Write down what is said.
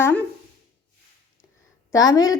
Tamil.